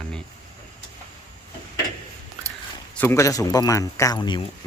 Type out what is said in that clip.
ณนี้ ซุ้มก็จะสูงประมาณ 9 นิ้ว